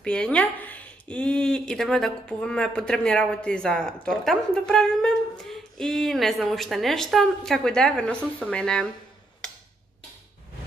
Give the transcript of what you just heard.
Пиење и идеме да купуваме потребни работи за торта да правиме и не знам уште нешто, како и да е, ве носам со мене.